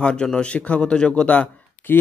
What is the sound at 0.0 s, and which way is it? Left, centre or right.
Speech, centre.